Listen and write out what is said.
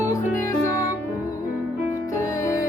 Не забув.